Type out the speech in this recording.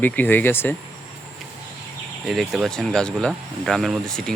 বিক্রি হয়ে গেছে। এই দেখতে পাচ্ছেন গাছগুলা ড্রামের মধ্যে সিটিং।